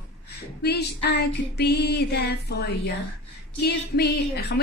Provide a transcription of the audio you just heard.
Wish I could be there for you. Give me คำ